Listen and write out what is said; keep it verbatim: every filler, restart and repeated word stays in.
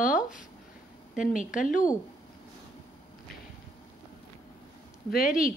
Then make a loop. Very